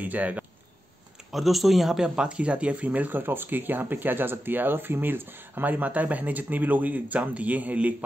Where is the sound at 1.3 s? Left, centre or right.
Centre.